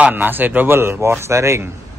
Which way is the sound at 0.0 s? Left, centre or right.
Centre.